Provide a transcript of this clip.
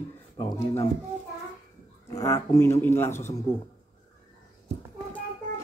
Bawang hitam. Aku minum ini langsung sembuh.